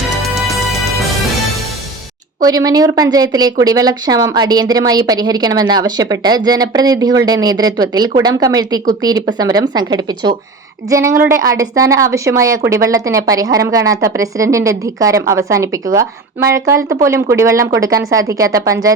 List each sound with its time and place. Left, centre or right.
0.3 s music: centre
2.4 s speech: centre